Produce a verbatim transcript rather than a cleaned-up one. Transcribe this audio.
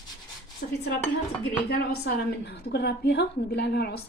صافي ترابيها، تقلعي كاع العصاره منها، تقول رابيها نقلع لها العصاره.